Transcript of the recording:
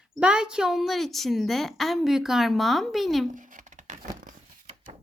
Belki onlar için de en büyük armağan benim.